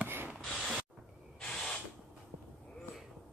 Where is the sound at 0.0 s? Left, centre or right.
Right.